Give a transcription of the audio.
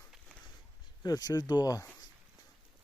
Her şey doğa.